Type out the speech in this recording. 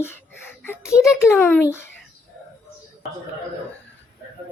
কি দেখলাম আমি?